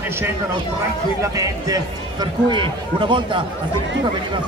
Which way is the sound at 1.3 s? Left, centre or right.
Centre.